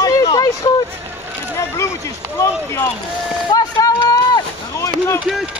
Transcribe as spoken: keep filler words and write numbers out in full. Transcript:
Deze is goed. Het is net bloemetjes, floten die handel. Vasthouden! Bloemetjes!